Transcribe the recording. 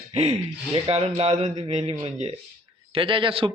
हे काढून लावून ती मेली म्हणजे. त्याच्या ह्याच्यात.